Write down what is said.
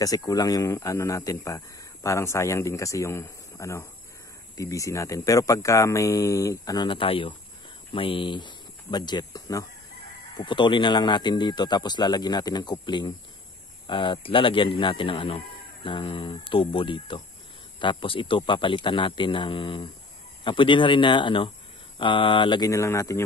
Kasi kulang yung ano natin pa. Parang sayang din kasi yung ano PVC natin. Pero pagka may ano na tayo, may budget, no? Puputulin na lang natin dito, tapos lalagyan natin ng coupling at lalagyan din natin ng ano, ng tubo dito. Tapos ito papalitan natin ng pwede na rin na ano, lagay na lang natin yung